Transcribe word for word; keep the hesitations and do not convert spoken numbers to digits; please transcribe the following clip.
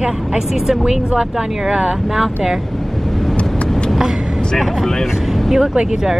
I see some wings left on your uh, mouth there. Save it for later. You look like he's about